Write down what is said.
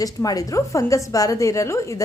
ಮಾಡಿದ್ರು, ಫಂಗಸ್ ಬಾರದೇ ಇರಲು.